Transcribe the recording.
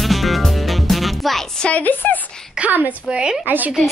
Right, so this is Karma's room, as you can